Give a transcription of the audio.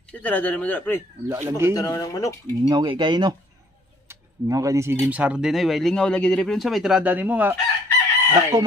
Sa tirada mo dira, pre. Wala lagi. Tanaw ng manok. Lingaw kay kay no. Lingaw kay ni si James Harden oy, way lingaw lagi diri pre. Unsa may tirada nimo nga? Dako.